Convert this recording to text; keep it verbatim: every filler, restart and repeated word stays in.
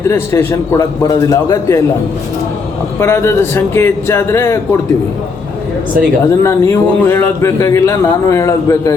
ಇದ್ದರೆ ಸ್ಟೇಷನ್ ಕೊಡೋಕ್ಕೆ ಬರೋದಿಲ್ಲ, ಅಗತ್ಯ ಇಲ್ಲ ಅಂತ. ಅಪರಾಧದ ಸಂಖ್ಯೆ ಹೆಚ್ಚಾದರೆ ಕೊಡ್ತೀವಿ. ಸರ್, ಈಗ ಅದನ್ನು ನೀವು ಹೇಳೋದು ಬೇಕಾಗಿಲ್ಲ, ನಾನು ಹೇಳೋದು ಬೇಕಾಗಿಲ್ಲ.